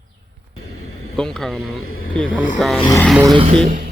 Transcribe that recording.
ตรงข้ามที่ทำการมูลนิธิ